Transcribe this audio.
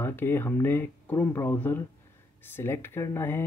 कि हमने Chrome browser select करना है।